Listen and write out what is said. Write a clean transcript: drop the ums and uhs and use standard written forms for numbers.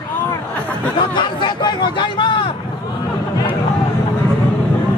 Karset we ngojay mah.